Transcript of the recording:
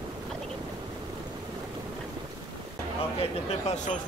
Okay, the pepper sauce.